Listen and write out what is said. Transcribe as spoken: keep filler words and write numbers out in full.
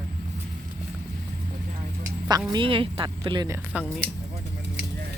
ฝั่งนี้ไงตัดไปเลยเนี่ย ฝั่งนี้ แล้วก็จะมาลุยหญ้า